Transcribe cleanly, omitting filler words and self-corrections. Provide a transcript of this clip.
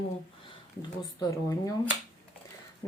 Двосторонню.